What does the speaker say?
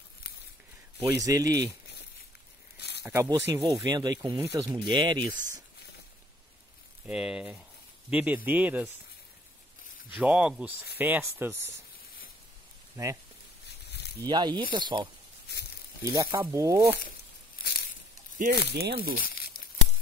Pois ele acabou se envolvendo aí com muitas mulheres, bebedeiras, jogos, festas, né? E aí, pessoal, ele acabou perdendo.